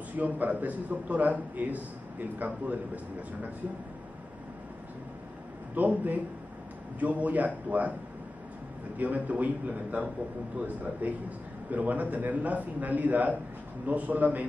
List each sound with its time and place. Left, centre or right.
0.2 s a man's voice: right
5.8 s a man's voice: right
8.9 s a man's voice: right